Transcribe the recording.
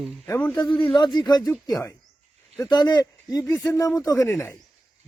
এমনটা যদি লজিক হয়, যুক্তি হয়, তো তাহলে ইবলিসের নামও তো ওখানে নাই।